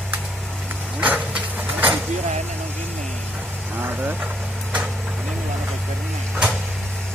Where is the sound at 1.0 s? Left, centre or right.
Right.